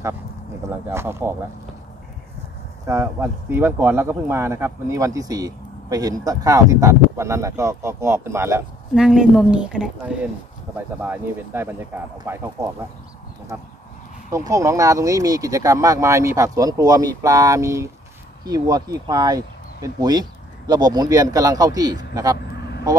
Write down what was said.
ครับนี่กำลังจะเอาเข้าคอกแล้ว ก็วัน4 วันก่อนเราก็เพิ่งมานะครับ วันนี้วันที่4ไปเห็นข้าวที่ตัดวันนั้นนะก็งอกขึ้นมาแล้ว นั่งเล่นมุมนี้ก็ได้ นั่งเล่นสบายๆนี่เป็นได้บรรยากาศเอาไฟเข้าคอกแล้วนะครับ ตรงโคกหนองนาตรงนี้มีกิจกรรมมากมาย มีผักสวนครัวมีปลา มี ขี้วัวขี้ควาย เป็นปุ๋ย ระบบหมุนเวียนกำลังเข้าที่นะครับ เพราะ